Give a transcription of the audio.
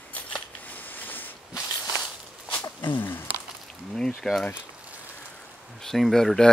These guys have seen better days.